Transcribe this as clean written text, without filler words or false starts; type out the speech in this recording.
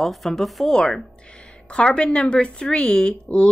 From before. Carbon number 3.